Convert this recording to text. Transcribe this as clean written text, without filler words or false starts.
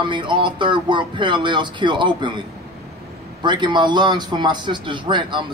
I mean all third world parallels kill openly. Breaking my lungs for my sister's rent, I'm the